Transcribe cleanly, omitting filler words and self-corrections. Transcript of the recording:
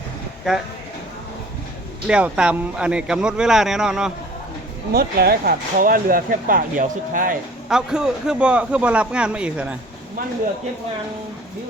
ก็แล้วตามอันนี้กำหนดเวลาแน่นอนเนาะ หมดแล้วครับ เพราะว่าเหลือแค่ปากเดียวสุดท้าย เอาคือบ่รับงานมาอีกซะนะ มันเหลือเก็บงานบิว